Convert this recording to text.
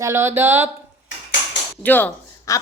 ચાલો, અદબ. જો.